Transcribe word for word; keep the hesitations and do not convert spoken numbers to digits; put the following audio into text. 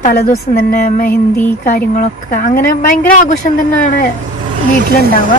തലേദിവസം തന്നെ മെഹന്തി കാര്യങ്ങളൊക്കെ അങ്ങനെ ഭയങ്കര ആഘോഷം തന്നെയാണ് വീട്ടിലുണ്ടാവുക.